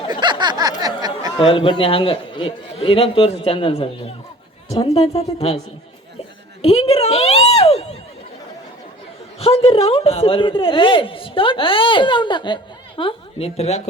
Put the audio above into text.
Hole ಬಿಡ್ ನೀ ಹಂಗ. ಇನ್ನೊಂದು ತೋರ್ಸು, ಚಂದ ಅನ್ಸಲ್ಲ. ಚಂದ ಅನ್ಸತೈತಿ. ಹಾ. ಹಿಂಗ ಹಂಗ ರೌಂಡ್ ಸುತ್ತಿದ್ರೆ ಏಯ್! ದೊಡ್ಡ ರೌಂಡ್. ಏ, ನೀ ತಿರ್ಗಾಕ.